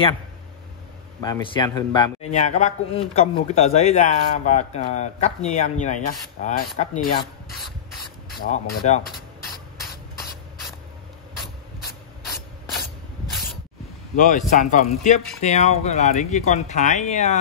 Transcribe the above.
30 cm, hơn 30. Nhà các bác cũng cầm một cái tờ giấy ra và cắt như em như này nhá. Đấy, cắt như em. Đó, mọi người thấy không? Rồi, sản phẩm tiếp theo là đến cái con thái.